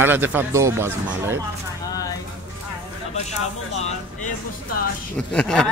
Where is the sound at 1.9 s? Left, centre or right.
Centre.